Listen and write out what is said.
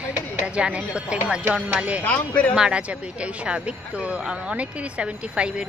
এটা জানেন, প্রত্যেক জন্মালে মারা যাবে, এটাই স্বাভাবিক। তো অনেকেরই 75-এর।